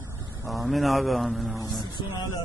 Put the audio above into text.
Amin abi, amin amin. Son hala.